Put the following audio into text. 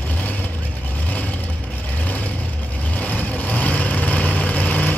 (no speech)